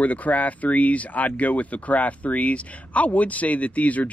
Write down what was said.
Or the Craft 3s, I'd go with the Craft 3s. I would say that these are